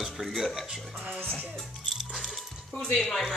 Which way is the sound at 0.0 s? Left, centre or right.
Centre.